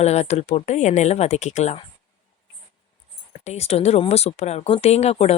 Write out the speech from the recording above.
மிளகாத்தூள் போட்டு எண்ணெயில் வதக்கிக்கலாம். டேஸ்ட் வந்து ரொம்ப சூப்பராக இருக்கும். தேங்காய் கூட.